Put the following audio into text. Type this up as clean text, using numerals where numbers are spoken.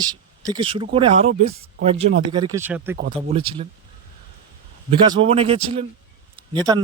থেকে শুরু করে আরও বেশ কয়েকজন আধিকারিকের সাথে কথা বলেছিলেন, বিকাশ ভবনে গিয়েছিলেন, নেতার।